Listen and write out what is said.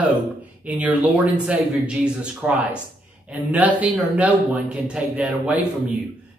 Hope in your Lord and Savior, Jesus Christ. And nothing or no one can take that away from you.